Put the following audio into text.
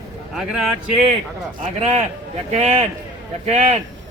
11 800, 11, 51, 51.